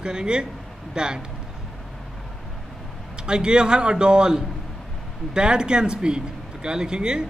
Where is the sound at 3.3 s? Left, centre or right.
Right.